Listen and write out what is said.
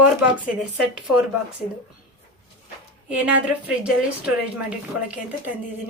4 box ಇದೆ, set 4 box ಇದು. ಏನಾದರೂ ಫ್ರಿಜ್ಜಲ್ಲಿ ಸ್ಟೋರೇಜ್ ಮಾಡಿ ಇಟ್ಕೊಳ್ಳೋಕ್ಕೆ ಅಂತ ತಂದಿದ್ದೀನಿ.